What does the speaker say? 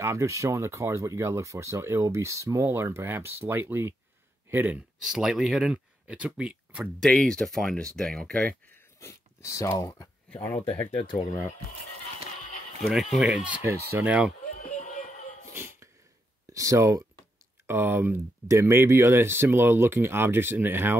Object shown on the card is what you got to look for. So it will be smaller and perhaps slightly hidden. Slightly hidden? It took me for days to find this thing, okay? So, I don't know what the heck they're talking about. But anyway, it says, so now, there may be other similar looking objects in the house.